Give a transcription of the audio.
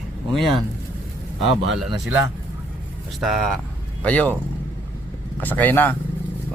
Mga yan. Ah, bahala na sila. Basta kayo, kasakay na.